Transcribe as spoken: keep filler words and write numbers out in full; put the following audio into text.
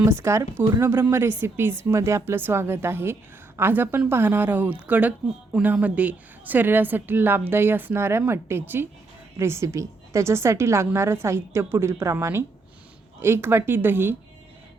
नमस्कार, पूर्णब्रह्म रेसिपीजमध्ये आपलं स्वागत आहे. आज आपण पाहणार आहोत कडक उन्हामध्ये शरीरासाठी लाभदायी असणाऱ्या मट्ट्याची रेसिपी. त्याच्यासाठी लागणारं साहित्य पुढीलप्रमाणे: एक वाटी दही.